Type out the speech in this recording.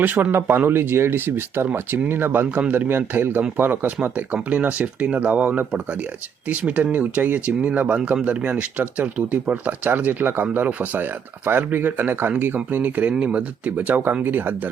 અંકલેશ્વરના પાનોલી જીઆઈડીસી વિસ્તારમાં ચીમનીના બાંધકામ દરમિયાન થયેલ ગમખ્વાર અકસ્માતે કંપનીના સેફટીના દાવાઓને પડકાર્યા છે. 30 મીટરની ઊંચાઈએ ચીમનીના બાંધકામ દરમિયાન સ્ટ્રક્ચર તૂટી પડતા ચાર જેટલા કામદારો ફસાયા હતા. ફાયર બ્રિગેડ અને ખાનગી કંપનીની ક્રેનની મદદથી બચાવ કામગીરી હાથ ધરાઈ.